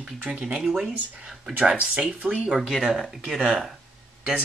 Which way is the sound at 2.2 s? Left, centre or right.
Right.